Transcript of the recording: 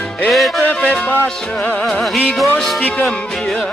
E te pe pasha i gosti cambia.